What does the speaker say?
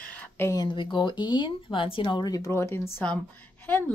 And we go in. Valentina already brought in some hand.